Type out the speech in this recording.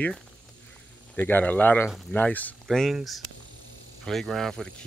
Here, they got a lot of nice things. Playground for the kids.